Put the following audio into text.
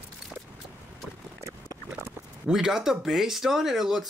We got the base done and it looks